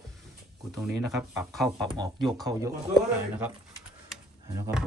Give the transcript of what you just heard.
กดตรงนี้นะครับ ปรับเข้าปรับออกโยกเข้าโยกออกได้นะครับ แล้วก็